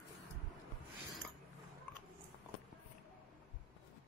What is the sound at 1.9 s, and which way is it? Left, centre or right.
Biting, centre.